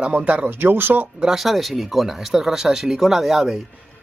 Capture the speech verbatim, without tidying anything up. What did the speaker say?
Para montarlos, yo uso grasa de silicona. Esta es grasa de silicona de Abey.